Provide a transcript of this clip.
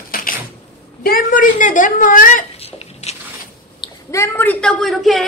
냇물 있네, 냇물. 냇물 있다고 이렇게.